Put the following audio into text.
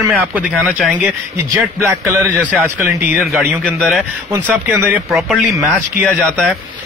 में आपको दिखाना चाहेंगे, ये jet black colour है जैसे आजकल इंटीरियर गाड़ियों के अंदर है, उन सब के अंदर ये प्रॉपरली मैच किया जाता है।